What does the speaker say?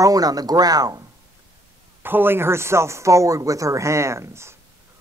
On the ground, pulling herself forward with her hands.